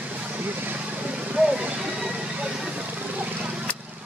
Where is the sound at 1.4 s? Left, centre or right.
Right.